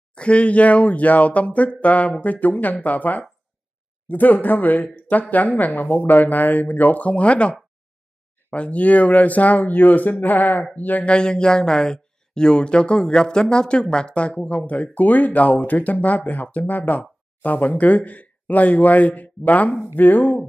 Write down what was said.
Khi gieo vào tâm thức ta một cái chủng nhân tà pháp, thưa các vị, chắc chắn rằng là một đời này mình gột không hết đâu. Và nhiều đời sau vừa sinh ra ngay nhân gian này, dù cho có gặp chánh pháp trước mặt, ta cũng không thể cúi đầu trước chánh pháp để học chánh pháp đâu. Ta vẫn cứ loay hoay bám víu.